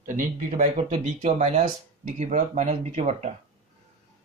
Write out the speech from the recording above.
তো নিট বিক্রয় বাই করতে বিক্রয় মাইনাস বিক্রি বাড়ত মাইনাস বিক্রয় বাট্টা।